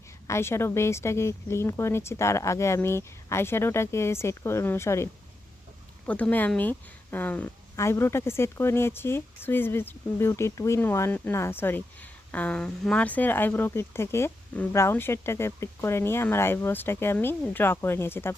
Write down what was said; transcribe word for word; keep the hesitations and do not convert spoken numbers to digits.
Eyeshadow বেসটাকে clean করে নিচ্ছি। তার আগে আমি আইশ্যাডোটাকে সেট করে, সরি, প্রথমে আমি আইব্রোটাকে সেট করে নিয়েছি Swiss beauty two in one, না সরি, মার্সের আইব্রো কিট থেকে ব্রাউন শেডটাকে পিক করে নিয়ে আমার আইব্রোসটাকে আমি ড্র করে নিয়েছি। তারপর।